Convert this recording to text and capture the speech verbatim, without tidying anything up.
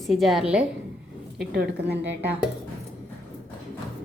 Mixie ജാറിൽ ഇട്ട് കൊടുക്കുന്നുണ്ട് കേട്ടോ.